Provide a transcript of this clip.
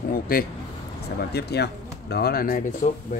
Cũng ok. Sản phẩm tiếp theo đó là Nay bên shop.